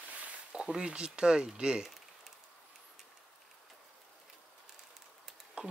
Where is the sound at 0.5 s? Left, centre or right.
Centre.